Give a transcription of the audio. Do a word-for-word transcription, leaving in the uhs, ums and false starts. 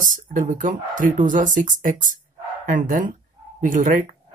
It will become three twos are six x, and then we will write.